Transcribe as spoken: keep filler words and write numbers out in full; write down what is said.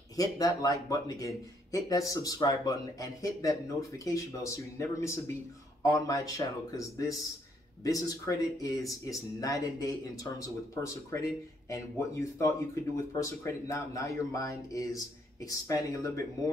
Hit that like button again, hit that subscribe button, and hit that notification bell so you never miss a beat on my channel, 'cause this business credit is, is night and day in terms of with personal credit and what you thought you could do with personal credit. Now, now your mind is expanding a little bit more.